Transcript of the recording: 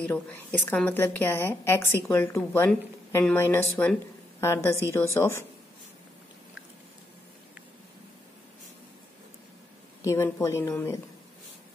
0। इसका मतलब क्या है, x equal to 1 and -1 are the zeros of given polynomial.